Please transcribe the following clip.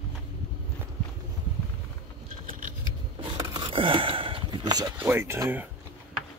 Get this up way too.